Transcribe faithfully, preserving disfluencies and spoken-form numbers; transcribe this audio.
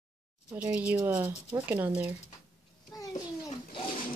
What are you uh, working on there? Finding a.